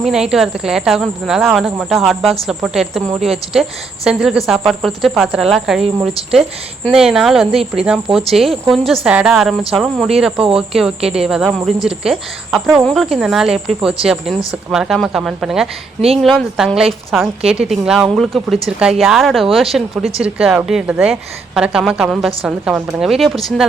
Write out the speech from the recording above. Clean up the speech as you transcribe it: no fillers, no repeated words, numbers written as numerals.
Night வரதுக்கு late ஆகுன்றதுனால அவனுக்கு மட்டும் ஹாட் பாக்ஸில் போட்டு எடுத்து மூடி வச்சுட்டு, செந்திலுக்கு சாப்பாடு கொடுத்துட்டு, பாத்திரம்லாம் கழுவி முடிச்சுட்டு, இந்த நாள் வந்து இப்படி தான் போச்சு. கொஞ்சம் சேடாக ஆரம்பித்தாலும் முடிகிறப்போ ஓகே ஓகே டேவாக தான் முடிஞ்சிருக்கு. அப்புறம் உங்களுக்கு இந்த நாள் எப்படி போச்சு அப்படின்னு மறக்காமல் கமெண்ட் பண்ணுங்கள். நீங்களும் அந்த தக் லைஃப் சாங் கேட்டுட்டிங்களா? உங்களுக்கு பிடிச்சிருக்கா? யாரோட வேர்ஷன் பிடிச்சிருக்கு அப்படின்றத மறக்காமல் கமெண்ட் பாக்ஸில் வந்து கமெண்ட் பண்ணுங்கள். வீடியோ பிடிச்சிருந்தா.